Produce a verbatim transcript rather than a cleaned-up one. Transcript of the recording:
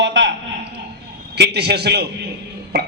తర్వాత కీర్తిశేషులు.